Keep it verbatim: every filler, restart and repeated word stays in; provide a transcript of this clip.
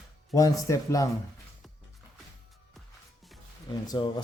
One step lang. Ayan, so.